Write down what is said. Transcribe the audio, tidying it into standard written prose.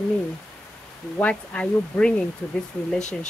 Me, what are you bringing to this relationship?